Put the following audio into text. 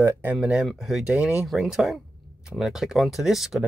Eminem Houdini ringtone. I'm going to click onto this, going to